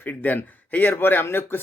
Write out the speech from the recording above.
Fit দেন। Hair পরে আপনি।